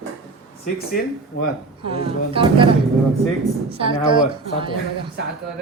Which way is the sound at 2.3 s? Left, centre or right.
Centre.